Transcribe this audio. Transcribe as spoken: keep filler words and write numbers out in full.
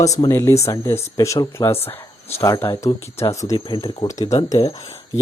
Boss ಮನೆಯಲ್ಲಿ Sunday special class start ಆಯಿತು. Kichcha Sudeep entry ಕೊಡ್ತಿದ್ದಂತೆ.